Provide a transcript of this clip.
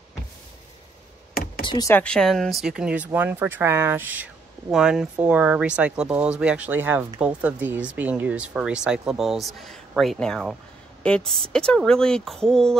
Two sections. You can use one for trash, one for recyclables. We actually have both of these being used for recyclables right now. It's a really cool